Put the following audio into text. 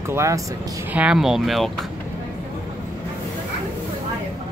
Glass of camel milk.